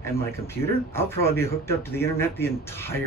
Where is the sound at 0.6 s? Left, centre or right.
Centre.